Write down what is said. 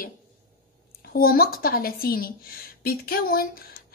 هو مقطع لاتيني بيتكون.